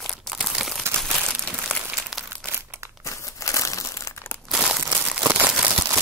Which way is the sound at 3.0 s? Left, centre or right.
Left.